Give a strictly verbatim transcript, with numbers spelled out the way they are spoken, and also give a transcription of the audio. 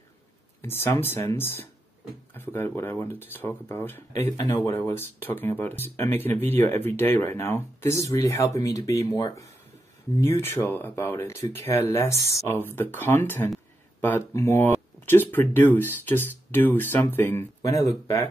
In some sense, I forgot what I wanted to talk about. I, I know what I was talking about. I'm making a video every day right now. This is really helping me to be more neutral about it, to care less of the content, but more just produce, just do something. When I look back